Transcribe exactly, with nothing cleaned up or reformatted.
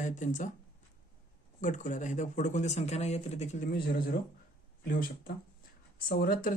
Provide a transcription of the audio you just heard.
आहेत त्यांचा गट करूया. आता इथं पुढे कोणती संख्या नाही आहे तरी देखील तुम्ही झिरो झिरो लिहू शकता. चौऱ्याहत्तर.